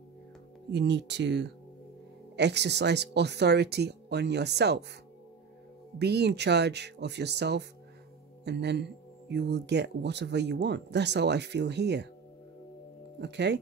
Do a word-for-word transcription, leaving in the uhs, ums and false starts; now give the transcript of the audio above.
You need to exercise authority on yourself. Be in charge of yourself, and then you will get whatever you want. That's how I feel here. Okay?